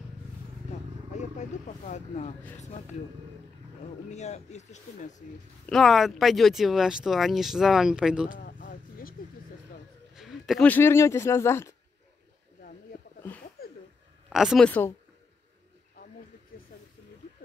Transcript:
Так, а я пойду пока одна, посмотрю. У меня, если что, мясо есть. Ну, а пойдете вы, а что, они ж за вами пойдут. А тележка здесь осталась? Так вы ж вернетесь назад. Да, но я пока туда пойду. А смысл? А может быть, я с Алексом уйду?